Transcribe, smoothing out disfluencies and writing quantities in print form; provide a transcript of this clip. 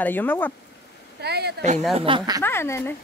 Yo me voy a peinar nomás. Vaya, nene.